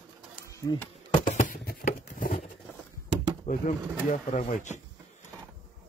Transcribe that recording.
Și legăm diafragma aici.